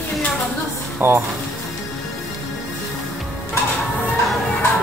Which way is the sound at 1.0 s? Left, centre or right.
Right.